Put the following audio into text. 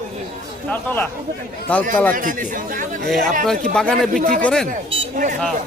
তালতলা। তালতলা থেকে। আপনার কি বাগানে বিক্রি করেন? হ্যাঁ।